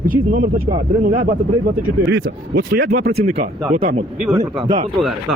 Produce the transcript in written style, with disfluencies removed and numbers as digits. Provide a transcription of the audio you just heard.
Пишіть номер значка 302324. Дивіться, от стоять два працівника. Так. Отам от. Львів електротранс, Да. контролери. Так.